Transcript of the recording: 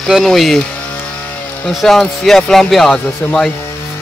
Că nu-i în șanț, ea flambează, se mai.